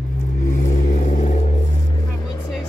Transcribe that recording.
I would say